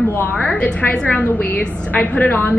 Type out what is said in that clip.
Armoire. It ties around the waist. I put it on